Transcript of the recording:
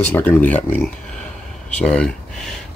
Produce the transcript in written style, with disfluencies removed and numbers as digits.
That's not going to be happening. So.